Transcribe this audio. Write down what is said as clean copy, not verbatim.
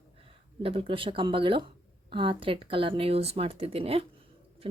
Double crochet ಕಂಬಗಳು, ಆ thread ಕಲರ್ನ ಯೂಸ್ ಮಾಡ್ತಿದ್ದೀನಿ.